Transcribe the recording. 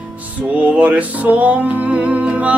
Så var det sommar.